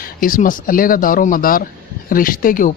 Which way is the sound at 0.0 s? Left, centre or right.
Left.